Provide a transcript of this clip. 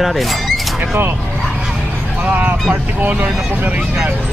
Natin. Ito, mga particolor na Pomeranian.